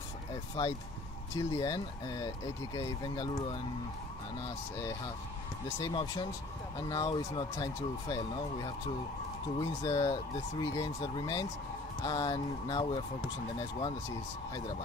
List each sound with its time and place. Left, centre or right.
0.3 s vehicle: centre
1.3 s speech: centre
4.7 s speech: centre